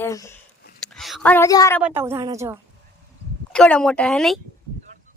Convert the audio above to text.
અને હજી હારા બતાવું ધાણા, જો કેવડા મોટા હે નહીં?